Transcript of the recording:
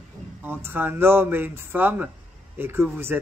entre un homme et une femme et que vous êtes.